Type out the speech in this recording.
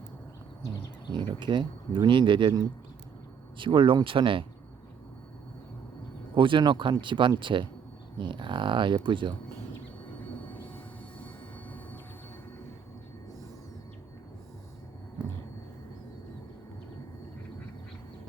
이렇게 눈이 내린 시골 농촌에 고즈넉한 집 한 채. 아, 예쁘죠.